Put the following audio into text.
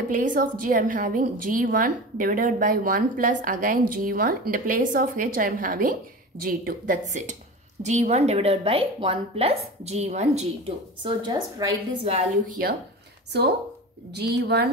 The place of G I am having G1 divided by 1 plus again G1. In the place of H I am having G2. That's it. G1 divided by 1 plus G1 G2. So just write this value here. So G1